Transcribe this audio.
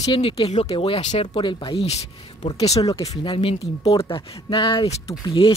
Haciendo y qué es lo que voy a hacer por el país, porque eso es lo que finalmente importa. Nada de estupideces.